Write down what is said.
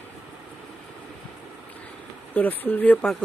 இதோட full view பார்க்கலாம்.